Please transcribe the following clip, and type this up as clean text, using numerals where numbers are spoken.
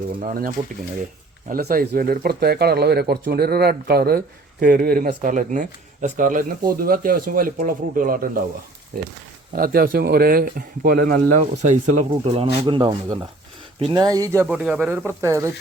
അതുകൊണ്ടാണ് ഞാൻ പൊട്ടിക്കുന്നത്. നല്ല സൈസ് വേണ്ട ഒരു പ്രത്യേക കളറിൽ വരിക. കുറച്ചും കൂടി ഒരു റെഡ് കളർ കയറി വരും എസ്കാർലറ്റിന്. എസ്കാർലറ്റിന് പൊതുവെ അത്യാവശ്യം വലിപ്പമുള്ള ഫ്രൂട്ടുകളായിട്ട് ഉണ്ടാവുക. അത്യാവശ്യം ഒരേ പോലെ നല്ല സൈസുള്ള ഫ്രൂട്ടുകളാണ് നമുക്ക് ഉണ്ടാവുന്നത് കണ്ടോ. പിന്നെ ഈ ജബോട്ടിക്കാബയുടെ ഒരു പ്രത്യേകത,